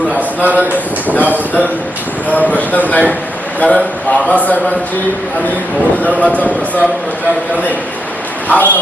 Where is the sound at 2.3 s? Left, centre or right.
Left.